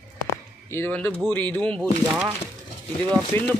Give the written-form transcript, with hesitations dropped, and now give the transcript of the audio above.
இது வந்து பூரி, இதுவும் பூரி தான். இது பெண்ணு.